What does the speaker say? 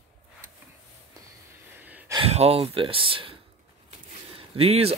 All of this. These